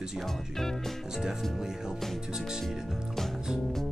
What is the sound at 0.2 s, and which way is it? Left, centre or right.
Speech, centre.